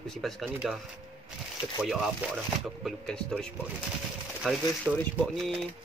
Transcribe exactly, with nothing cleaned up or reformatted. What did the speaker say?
Aku simpan sekarang ni dah terkoyak rabak dah. So aku perlukan storage box ni. Harga storage box ni.